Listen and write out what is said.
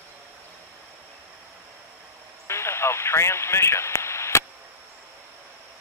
End of transmission.